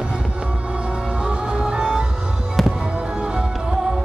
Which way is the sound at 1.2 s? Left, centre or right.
Centre.